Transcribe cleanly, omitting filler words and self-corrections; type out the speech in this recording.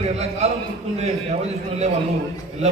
ఎల్లకాలం గుర్తుండే సేవ చేసిన వాళ్ళే వాళ్ళు.